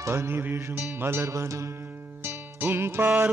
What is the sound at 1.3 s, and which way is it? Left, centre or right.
Mantra, right.